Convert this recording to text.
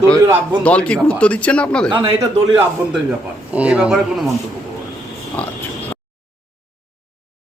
দলীয় আভ্যন্তরীণ ব্যাপার। দল কি গুরুত্ব দিচ্ছেন না আপনাদের? না না, এটা দলীয় আভ্যন্তরীণ ব্যাপার, এই ব্যাপারে কোনো মন্তব্য করবো না। আচ্ছা।